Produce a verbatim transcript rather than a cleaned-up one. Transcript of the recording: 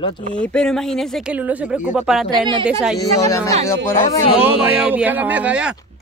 Sí, pero imagínense que Lulo se preocupa para traernos desayuno. Sí, obviamente, yo por eso. No, vaya a buscar la mesa ya.